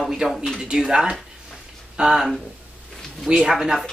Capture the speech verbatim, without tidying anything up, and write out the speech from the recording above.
We don't need to do that. Um, we have enough.